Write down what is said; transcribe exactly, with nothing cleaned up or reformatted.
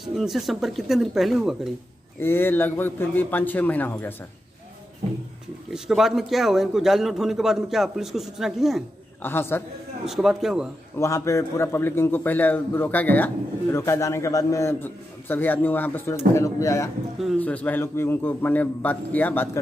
इनसे संपर्क कितने दिन पहले हुआ करीब? ये लगभग फिर भी पाँच छः महीना हो गया सर। ठीक है, इसके बाद में क्या हुआ? इनको जाली नोट होने के बाद में क्या पुलिस को सूचना की है? हाँ सर। उसके बाद क्या हुआ? वहाँ पे पूरा पब्लिक इनको पहले रोका गया। रोका जाने के बाद में सभी आदमी वहाँ पे सूरज भाई लोग भी आया। सूरज भाई लोग भी उनको मैंने बात किया, बात कर।